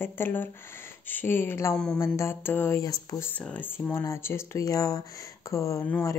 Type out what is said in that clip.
Fetelor și la un moment dat i-a spus Simona acestuia că nu are.